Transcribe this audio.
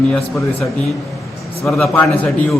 या स्पर्धेसाठी, स्पर्धा पाहण्यासाठी येऊ.